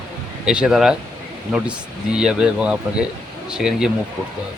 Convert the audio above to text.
এসে তারা নোটিশ দিয়ে যাবে এবং আপনাকে সেখানে গিয়ে মুভ করতে হবে।